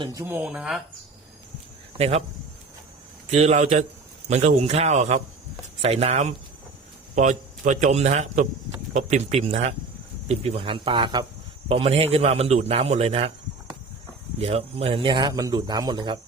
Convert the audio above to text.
1 ชั่วโมงนะฮะ นี่ครับ คือเราจะเหมือนกับหุงข้าวอะครับ ใส่น้ำ พอจมนะฮะพอปริ่มๆนะฮะปริ่มๆอาหารปลาครับพอมันแห้งขึ้นมามันดูดน้ำหมดเลยนะฮะ เดี๋ยวมันเนี่ยฮะมันดูดน้ำหมดเลยครับ